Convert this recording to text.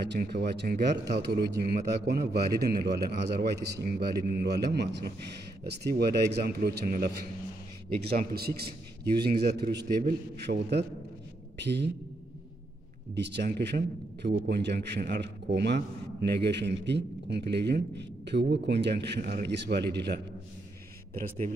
Q ኣችን ጋር tautology የሚመጣ ከሆነ valid እንለዋለን። Otherwise invalid እንለዋለን ማለት ነው። እስቲ ወደ example ኦች እንለፍ። Example 6: using the truth table, show that P disjunction Q conjunction R comma negation P conclusion Q conjunction R is valid ይላል። Truth table.